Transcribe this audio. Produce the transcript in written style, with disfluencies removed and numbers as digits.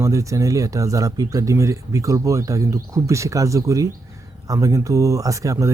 আমাদের চ্যানেলে এটা যারা পিঁপড়া ডিমের বিকল্প, এটা কিন্তু খুব বেশি কার্যকরী। আমরা কিন্তু আজকে আপনাদের।